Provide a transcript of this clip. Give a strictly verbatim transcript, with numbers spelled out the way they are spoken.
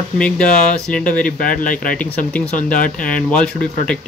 Make the cylinder very bad, like writing some things on that, and wall should be protected.